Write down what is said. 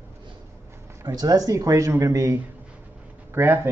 All right, so that's the equation we're going to be graphing.